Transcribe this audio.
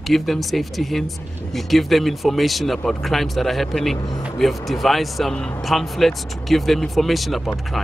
Give them safety hints. We give them information about crimes that are happening. We have devised some pamphlets to give them information about crime.